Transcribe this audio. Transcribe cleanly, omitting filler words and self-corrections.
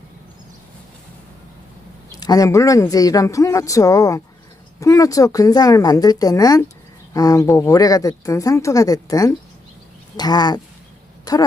아니, 물론 이제 이런 풍로초 근상을 만들 때는 뭐 모래가 됐든 상토가 됐든 다 털어.